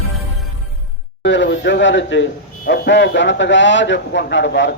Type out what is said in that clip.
వేల ఉద్యోగాలు ఇచ్చి అబ్బో ఘనతగా చెప్పుకుంటున్నాడు భారత.